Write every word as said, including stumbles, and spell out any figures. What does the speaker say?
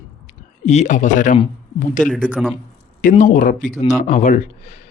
ഈ അവസരം മുതലെടുക്കണം എന്ന് ഉറപ്പിക്കുന്ന അവൾ.